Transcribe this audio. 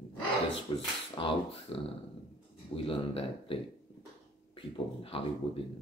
This was out. We learned that the people in Hollywood, in